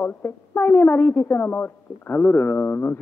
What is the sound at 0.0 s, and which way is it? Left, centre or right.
Speech, left.